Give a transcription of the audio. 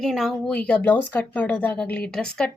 ನಾವು ಈಗ blouse cut ಮಾಡೋದಾಗಲಿ, ಡ್ರೆಸ್ ಕಟ್.